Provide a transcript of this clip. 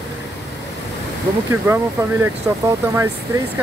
Vamos que vamos, família, que só falta mais 3